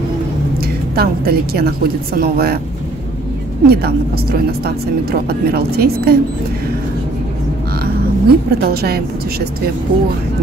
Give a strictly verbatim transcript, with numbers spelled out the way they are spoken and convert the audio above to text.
Там вдалеке находится новая, недавно построенная станция метро Адмиралтейская. А мы продолжаем путешествие по